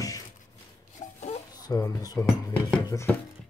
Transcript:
Sağında solunda yazıyordur.